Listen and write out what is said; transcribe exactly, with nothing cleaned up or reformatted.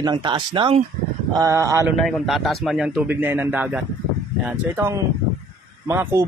Ng taas ng uh, alon na yun, kung tataas man yung tubig na yun ng dagat. Ayan. So itong mga kubo.